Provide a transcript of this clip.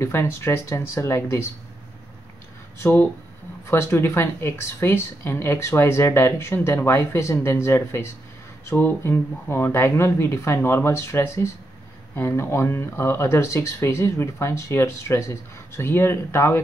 Define stress tensor like this. So first we define x face and xyz direction, then y face and then z face. So in diagonal we define normal stresses, and on other six faces we define shear stresses. So here tau.